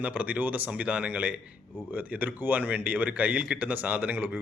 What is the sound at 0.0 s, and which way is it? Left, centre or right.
Speech, right.